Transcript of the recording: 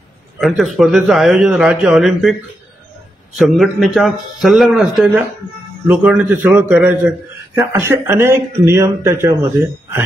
आणि त्या स्पर्धेचं आयोजन राज्य ऑलिम्पिक संघटनेच्या संलग्न असलेल्या लोकांनी ते सगळं करायचं आहे. हे असे अनेक नियम त्याच्यामध्ये आहेत.